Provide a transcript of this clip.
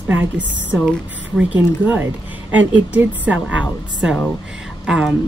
Bag is so freaking good, and it did sell out. So